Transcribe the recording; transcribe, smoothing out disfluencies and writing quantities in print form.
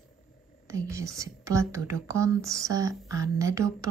Takže si pletu do konce a nedopletu.